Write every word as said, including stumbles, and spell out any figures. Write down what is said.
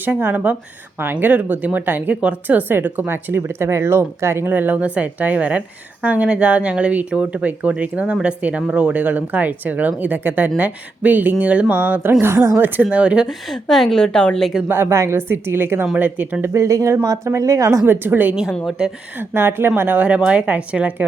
കാണുമ്പം ഭയങ്കര ഒരു ബുദ്ധിമുട്ടാണ്. എനിക്ക് കുറച്ച് ദിവസം എടുക്കും ആക്ച്വലി ഇവിടുത്തെ വെള്ളവും കാര്യങ്ങളും എല്ലാം ഒന്ന് സെറ്റായി വരാൻ. അങ്ങനെ ഇതാ ഞങ്ങൾ വീട്ടിലോട്ട് പോയിക്കൊണ്ടിരിക്കുന്നു. നമ്മുടെ സ്ഥിരം റോഡുകളും കാഴ്ചകളും ഇതൊക്കെ തന്നെ, ബിൽഡിങ്ങുകൾ മാത്രം കാണാൻ പറ്റുന്ന ഒരു ബാംഗ്ലൂർ ടൗണിലേക്ക്, ബാംഗ്ലൂർ സിറ്റിയിലേക്ക് നമ്മൾ എത്തിയിട്ടുണ്ട്. ബിൽഡിങ്ങുകൾ മാത്രമല്ലേ കാണാൻ പറ്റുള്ളൂ. ഇനി അങ്ങോട്ട് നാട്ടിലെ മനോഹരമായ കാഴ്ചകളൊക്കെ.